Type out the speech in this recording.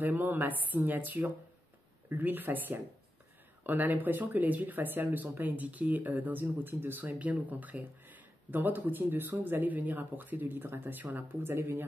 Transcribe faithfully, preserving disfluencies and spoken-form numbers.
Vraiment ma signature, l'huile faciale. On a l'impression que les huiles faciales ne sont pas indiquées dans une routine de soins, bien au contraire. Dans votre routine de soins, vous allez venir apporter de l'hydratation à la peau, vous allez venir